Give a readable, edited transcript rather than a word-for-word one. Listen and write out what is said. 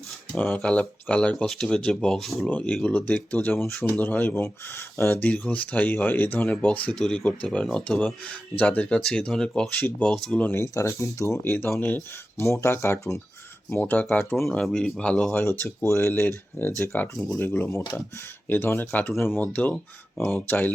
Colour কস্টিপের যে বক্সগুলো, এগুলো দেখতেও যেমন সুন্দর হয় এবং দীর্ঘস্থায়ী হয়, এই ধরনের বক্সে তৈরি করতে পারেন। অথবা যাদের কাছে এই ধরনের ককশিট বক্সগুলো নেই, তারা কিন্তু এই ধরনের মোটা কার্টুন ভালো হয় হচ্ছে কোয়েলের যে কার্টুনগুলো, এগুলো মোটা, এই ধরনের কার্টুনের মধ্যেও চাইলে।